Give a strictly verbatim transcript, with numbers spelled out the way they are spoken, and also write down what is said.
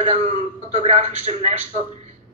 Fotografišem nešto.